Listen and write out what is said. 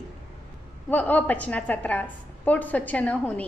व अपचनाचा त्रास, पोट स्वच्छ न होणे.